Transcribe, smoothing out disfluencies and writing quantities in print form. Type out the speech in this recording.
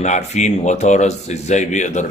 عارفين وتارز إزاي بيقدر.